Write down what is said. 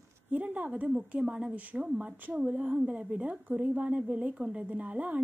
இரண்டாவது முக்கியமான விஷயம், மற்ற உலோகங்களை விட குறைவான விலை கொண்டதுனால.